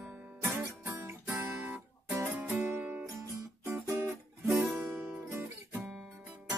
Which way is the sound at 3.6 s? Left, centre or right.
Right.